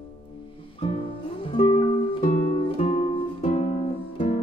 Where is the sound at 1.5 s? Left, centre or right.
Left.